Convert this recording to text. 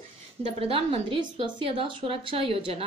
இந்த பிரதான் மந்திரி ஸ்வஸ்யதா சுரக்ஷா யோஜனா.